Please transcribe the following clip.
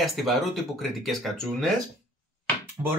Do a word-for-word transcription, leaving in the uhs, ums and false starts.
Στιβαρού τύπου κρητικές κατσούνες. Μπορεί